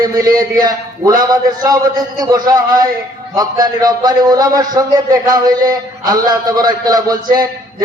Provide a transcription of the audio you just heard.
মিলিয়ে দিয়া উলামাদের সহবতে যদি বসা হয়, হক্কানি রব্বানি উলামার সঙ্গে দেখা হইলে আল্লাহ তাবারক তাআলা বলছেন।